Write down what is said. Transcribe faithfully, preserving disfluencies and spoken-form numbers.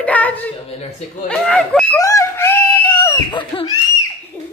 Verdade. É melhor você correr. Ai, corre, filho!